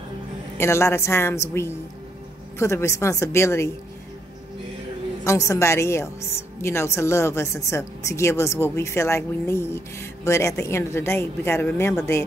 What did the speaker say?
And a lot of times we put the responsibility on somebody else, you know, to love us and to give us what we feel like we need. But at the end of the day, we got to remember that.